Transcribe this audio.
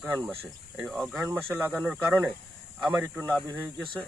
অগ্রহায়ণ মাসে। এই অগ্রহায়ণ মাসে লাগানোর কারণে আমার একটু নাবি হয়ে গেছে।